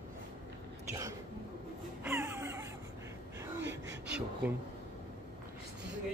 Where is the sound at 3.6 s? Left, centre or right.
Right.